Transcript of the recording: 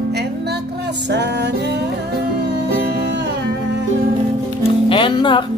Enak rasanya. Enak.